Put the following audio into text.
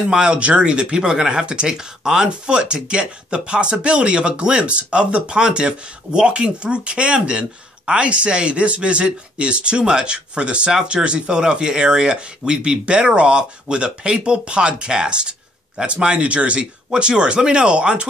Mile journey that people are going to have to take on foot to get the possibility of a glimpse of the pontiff walking through Camden. I say this visit is too much for the South Jersey, Philadelphia area. We'd be better off with a papal podcast. That's my New Jersey. What's yours? Let me know on Twitter.